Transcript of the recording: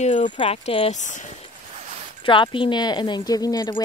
Practice dropping it and then giving it away.